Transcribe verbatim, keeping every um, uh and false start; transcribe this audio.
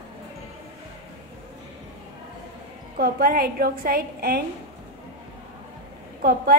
Copper hydroxide and copper.